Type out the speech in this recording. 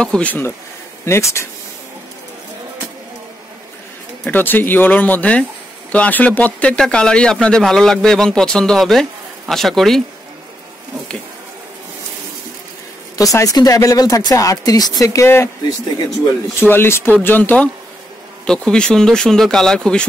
খুবই সুন্দর। নেক্সট, এটা হচ্ছে ইয়েলোর মধ্যে। তো আসলে প্রত্যেকটা কালারই আপনাদের ভালো লাগবে এবং পছন্দ হবে আশা করি। ওকে, তো সাইজ কিন্তু অ্যাভেলেবেল থাকছে 38 থেকে 44 পর্যন্ত। তো খুবই সুন্দর সুন্দর কালার, খুবই।